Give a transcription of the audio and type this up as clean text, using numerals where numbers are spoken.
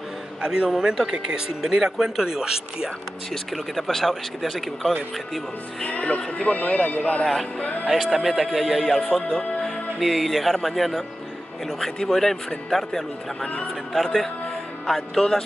Ha habido un momento que sin venir a cuento digo, hostia, si es que lo que te ha pasado es que te has equivocado de objetivo. El objetivo no era llegar a esta meta que hay ahí al fondo, ni llegar mañana. El objetivo era enfrentarte al Ultraman y enfrentarte a todas